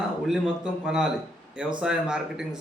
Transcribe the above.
ఉల్లి మొత్తం కొనాలి. వ్యవసాయ మార్కెటింగ్.